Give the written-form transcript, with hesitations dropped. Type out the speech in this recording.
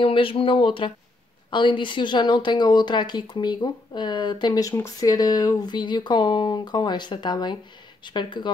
O mesmo na outra. Além disso, eu já não tenho a outra aqui comigo, tem mesmo que ser o vídeo com esta, tá bem? Espero que gostem.